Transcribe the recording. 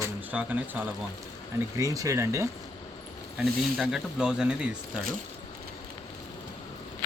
Stock అనేది చాలా బాగుంది. And green shade అండి. అండ్ దీనికి తగ్గట్టు బ్లౌజ్ అనేది ఇస్తాడు.